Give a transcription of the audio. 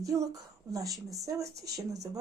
Понеділок в нашій місцевості ще називають.